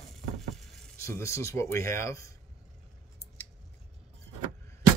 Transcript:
So this is what we have.